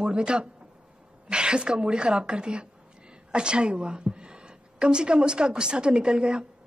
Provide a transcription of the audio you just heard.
Mood में था, मैंने उसका मूड ही खराब कर दिया। अच्छा ही हुआ, कम से कम उसका गुस्सा तो निकल गया।